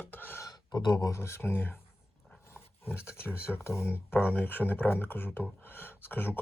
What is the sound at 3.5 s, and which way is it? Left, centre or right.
Speech, left.